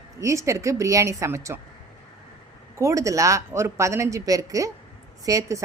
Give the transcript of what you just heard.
ஈஸ்டருக்கு பிரியாணி சமைச்சோம். கூடுதலாக ஒரு 15 பேருக்கு சேர்த்து.